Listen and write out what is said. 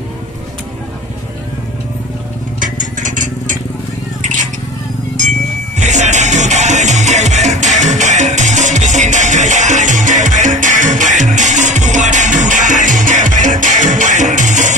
(no speech)